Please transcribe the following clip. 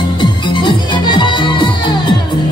国庆节快乐！